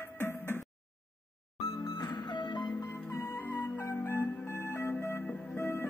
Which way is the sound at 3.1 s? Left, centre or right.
Left.